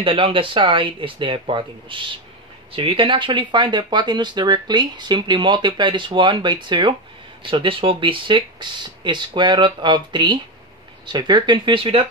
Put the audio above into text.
The longest side is the hypotenuse. So you can actually find the hypotenuse directly. Simply multiply this one by 2. So this will be 6 is square root of 3. So if you're confused with that